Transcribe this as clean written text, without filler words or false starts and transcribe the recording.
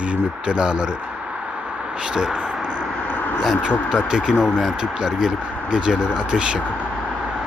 Müptelaları, işte yani çok da tekin olmayan tipler gelip geceleri ateş yakıp.